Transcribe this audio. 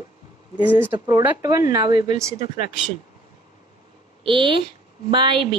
This is the product one. Now we will see the fraction. A by B.